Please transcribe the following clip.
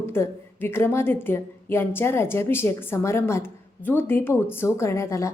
विक्रमादित्य यांच्या राज्याभिषेक समारंभात जो दीप उत्सव करण्यात आला.